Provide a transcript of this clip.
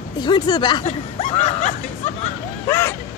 You went to the bathroom.